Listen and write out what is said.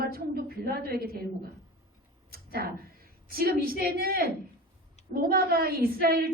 총독 빌라도에게 데리고 가. 자, 지금 이 시대는 로마가 이 이스라엘을